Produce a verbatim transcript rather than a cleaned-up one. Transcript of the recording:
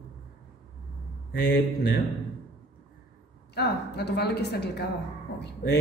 Ε, ναι. Α, να το βάλω και στα αγγλικά? Όχι. Ε,